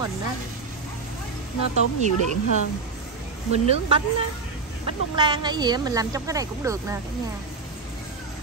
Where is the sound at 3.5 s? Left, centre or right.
Centre.